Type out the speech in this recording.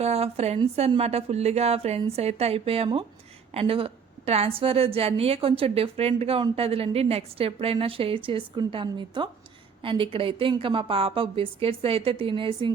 Friends అనమాట, ఫుల్గా friends అయితే అయిపోయాము. అండ్ ట్రాన్స్ఫర్ జర్నీయే కొంచెం డిఫరెంట్గా ఉంటుందిలేండి, నెక్స్ట్ ఎప్పుడైనా షేర్ చేసుకుంటాను మీతో. అండ్ ఇక్కడైతే ఇంకా మా పాప బిస్కెట్స్ అయితే తినేసి.